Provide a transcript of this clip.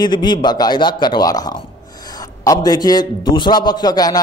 भी बाकायदा कटवा रहा हूं। अब देखिए, दूसरा पक्ष का कहना।